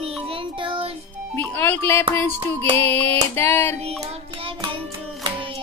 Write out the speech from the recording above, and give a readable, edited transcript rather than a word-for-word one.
Knees and toes. We all clap hands together. We all clap hands together.